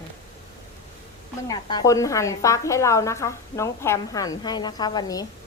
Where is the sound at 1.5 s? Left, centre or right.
Centre.